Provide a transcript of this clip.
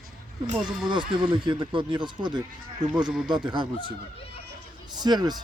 Ми можемо, у нас невеликі накладні розходи, ми можемо дати гарну ціну. Сервіс.